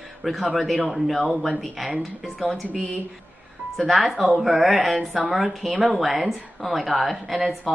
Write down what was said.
recover. They don't know when the end is going to be. So that's over, and summer came and went. Oh my gosh, and it's fall.